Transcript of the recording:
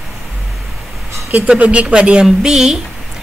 Kita pergi kepada yang B.